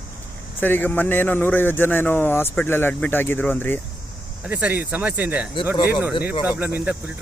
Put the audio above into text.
Sir, ಈಗ ಮೊನ್ನೆ ಏನೋ 150 ಜನ ಏನೋ ಹಾಸ್ಪಿಟ್ಲಲ್ಲಿ ಅಡ್ಮಿಟ್ ಆಗಿದ್ರು ಅಂದ್ರಿ. ಅದೇ ಸರ್, ಈ ಸಮಸ್ಯೆಯಿಂದ ನೋಡಿ, ನೀರು ಪ್ರಾಬ್ಲಮ್ ಇಂದ ಫಿಲ್ಟರ್.